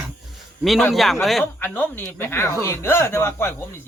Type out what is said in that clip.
มีนมย่างบ่เฮ้ย อันนมนี่ไปหาเอาเองเด้อแต่ว่าก้อยผมนี่